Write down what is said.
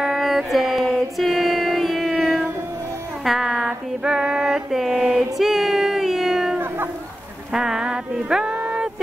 Birthday to you. Happy birthday to you. Happy birthday.